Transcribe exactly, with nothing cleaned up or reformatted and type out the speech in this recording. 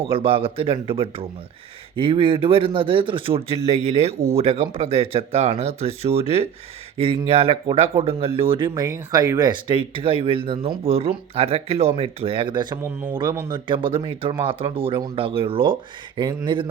മുകൾ ഭാഗത്ത് രണ്ട് ബെഡ്റൂം. ഈ വീട് വരുന്നത് തൃശ്ശൂർ ജില്ലയിലെ ഊരകം പ്രദേശത്താണ്. Thrissur Irinjalakuda Kodungallur main highway, state ഹൈവേയിൽ നിന്നും വെറും അര കിലോമീറ്റർ, ഏകദേശം മുന്നൂറ് മുന്നൂറ്റമ്പത് മീറ്റർ മാത്രം ദൂരം ഉണ്ടാകുകയുള്ളൂ. എന്നിരുന്നാൽ.